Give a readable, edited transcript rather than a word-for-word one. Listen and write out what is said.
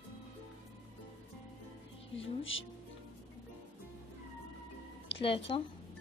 جوج، ثلاثة.